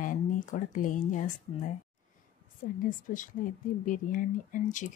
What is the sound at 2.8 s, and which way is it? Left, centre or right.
Speech, left.